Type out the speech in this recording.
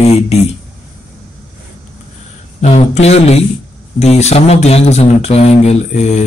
Now clearly the sum of the angles in a triangle is